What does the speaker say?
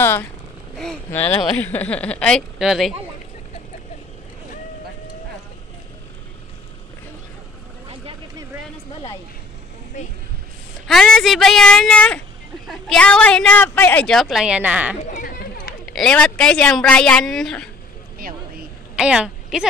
Oh. Ay, sorry. Ang jacket ni Brian balay. Hala si Bayana. Kiawa hinapay. Ay, joke lang yan ah. Liwat kay siyang Brian. Ayaw, ay. Ayaw. Kisa.